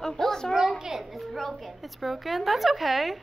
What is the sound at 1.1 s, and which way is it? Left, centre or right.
A woman's voice, centre.